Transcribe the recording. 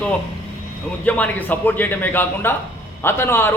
ఉద్యమానికి సపోర్ట్ చేయడమే కాకుండా అతను ఆ